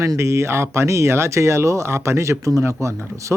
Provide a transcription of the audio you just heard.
అండి, ఆ పని ఎలా చేయాలో ఆ పని చెప్తుంది నాకు అన్నారు. సో